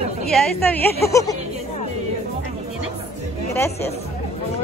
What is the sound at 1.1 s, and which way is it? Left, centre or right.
Speech, centre.